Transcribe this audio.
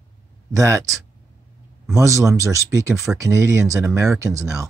That Muslims are speaking for Canadians and Americans now.